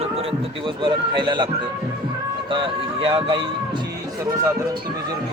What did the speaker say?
पर्यंत दिवसभरात खायला लागतं. आता ह्या गाईची सर्वसाधारण तुम्ही जर